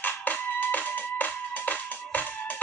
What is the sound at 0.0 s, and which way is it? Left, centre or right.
Music, left.